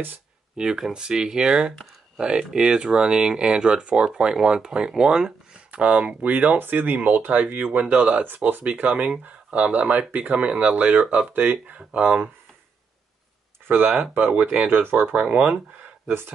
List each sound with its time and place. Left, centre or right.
0.6 s speech: centre
8.4 s speech: right
8.8 s speech: right
14.3 s speech: right